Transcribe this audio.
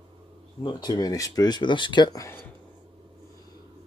Not too many sprues with this kit.